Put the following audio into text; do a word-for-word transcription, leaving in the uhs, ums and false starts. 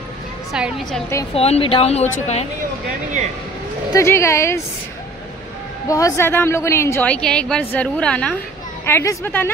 Side में चलते हैं, फ़ोन भी डाउन हो चुका है। तो जी गाइस बहुत ज़्यादा हम लोगों ने एंजॉय किया, एक बार ज़रूर आना। एड्रेस बताना।